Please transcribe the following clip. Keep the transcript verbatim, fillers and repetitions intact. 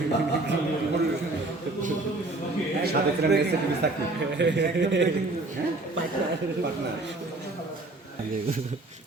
সাথে ছিলেন SA TV Shakib, হ্যাঁ, পার্টনার।